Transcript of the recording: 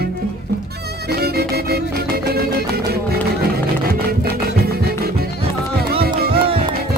(no speech)